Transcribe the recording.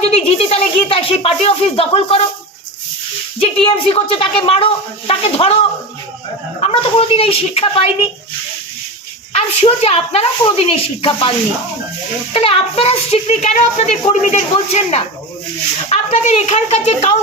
যদি জিতি তাহলে গিয়ে তার সেই পার্টি অফিস দখল করো, যে টিএমসি করছে তাকে মারো, তাকে ধরো। আমরা তো কোনোদিন এই শিক্ষা পাইনি। আমি শিওর যে আপনারা কোনোদিন এই শিক্ষা পাননি। তাহলে আপনারা স্ট্রিক্টলি কেন আপনাদের কর্মীদের বলছেন না? আপনাদের এখানকার যে